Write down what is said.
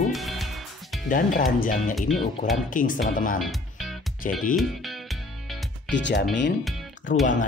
Dan ranjangnya ini ukuran kings teman-teman. Jadi dijamin ruangan.